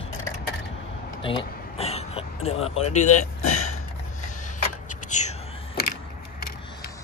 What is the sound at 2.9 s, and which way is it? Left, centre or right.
Speech, centre.